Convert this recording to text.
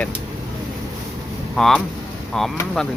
หอม หอมตอนถึง